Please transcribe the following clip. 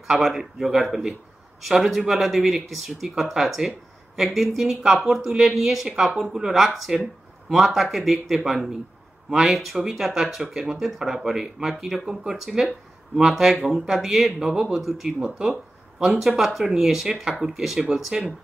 খাবার জোগাড় হলে। সরযূবালা দেবীর একটি স্মৃতি কথা আছে, একদিন তিনি কাপড় তুলে নিয়ে সে কাপড়গুলো রাখছেন, মা তাকে দেখতে পাননি। মায়ের ছবিটা তার চোখের মধ্যে ধরা পড়ে। মা কিরকম করছিলেন? মাথায় ঘোমটা দিয়ে নববধূটির মতো পঞ্চপাত্র নিয়ে এসে ঠাকুরকে এসে বলছেন,